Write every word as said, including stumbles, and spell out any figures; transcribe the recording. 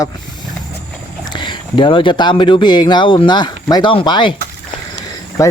เดี๋ยวเราจะตามไปดูพี่เอกนะครับผมนะ ไม่ต้องไป ไป